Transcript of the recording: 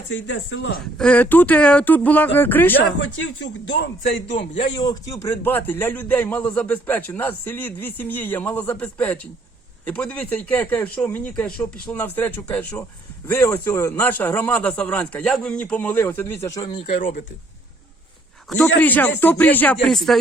Це йде з села. Тут була криша. Я хотів цей дом, я його хотів придбати для людей малозабезпечених. У нас в селі дві сім'ї є малозабезпечені. І подивіться, яке, що мені каже, що пішло навстречу, каже, що ви ось о, наша громада Савранська, як ви мені помогли, ось дивіться, що ви мені каже, робите. Ніяких Хто приїжджав? Хто 10, ніяких приїжджав? 10.